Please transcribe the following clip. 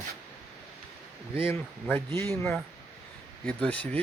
Він надійно і досвідчено.